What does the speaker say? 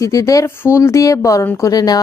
অতিথিদের ফুল দিয়ে বরণ করে নেওয়া।